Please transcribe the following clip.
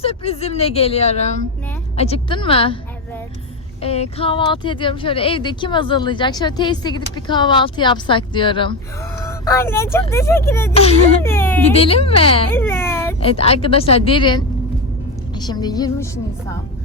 Sürprizimle geliyorum. Ne? Acıktın mı? Evet. Kahvaltı ediyorum şöyle, evde kim hazırlayacak? Şöyle tesise gidip bir kahvaltı yapsak diyorum. Anne, çok teşekkür ederim. Gidelim mi? Evet. Evet arkadaşlar, Derin. Şimdi 23 Nisan.